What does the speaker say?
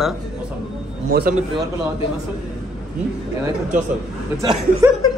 మోసంబి ప్రివర్కులో ఏమొస్తుంది? ఏమైతే వచ్చేస్తుంది.